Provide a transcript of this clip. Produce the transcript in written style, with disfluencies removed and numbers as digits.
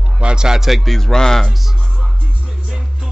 Watch how I take these rhymes.